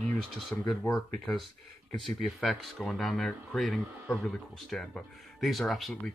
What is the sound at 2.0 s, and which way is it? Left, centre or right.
Speech, centre.